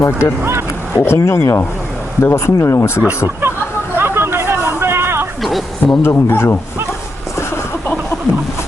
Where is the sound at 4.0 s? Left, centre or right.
Right.